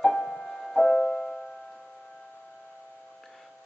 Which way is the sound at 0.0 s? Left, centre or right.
Centre.